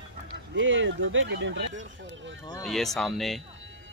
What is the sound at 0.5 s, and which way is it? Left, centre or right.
Speech, right.